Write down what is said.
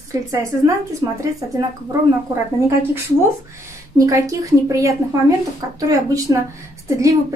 С лица и с изнанки смотреться одинаково ровно, аккуратно. Никаких швов, никаких неприятных моментов, которые обычно стыдливо.